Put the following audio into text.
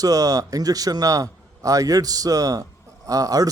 ಇಂಜೆಕ್ಷನ್ನ ಆ ಏಡ್ಸ್.